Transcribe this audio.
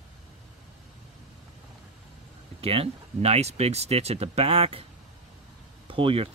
Again, nice big stitch at the back. Pull your